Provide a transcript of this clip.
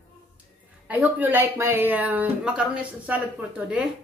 I hope you like my macaroni salad for today.